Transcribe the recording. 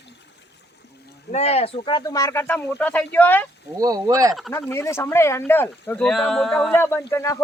લે છોકરા, તું માર કરતા મોટો થઈ ગયો હે. ઓવે ઓવે. નક મેલે સંભળે હેન્ડલ. તો ટોટા મોટા ઉલા બંધ કરી નાખો.